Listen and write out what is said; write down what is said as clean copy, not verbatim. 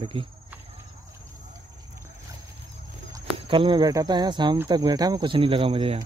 की। कल मैं बैठा था यहाँ, शाम तक बैठा मैं, कुछ नहीं लगा मुझे यहाँ।